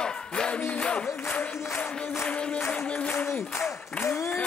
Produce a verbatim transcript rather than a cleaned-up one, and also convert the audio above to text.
Les millions.